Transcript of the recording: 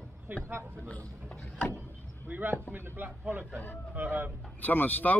Two packs of them. We wrapped them in the black polythene, but Someone stole.